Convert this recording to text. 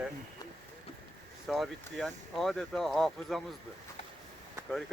Sabitleyen adeta hafızamızdı.